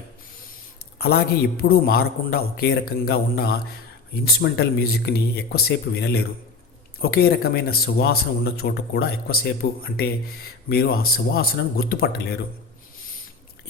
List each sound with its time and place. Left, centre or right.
0.9 s speech: left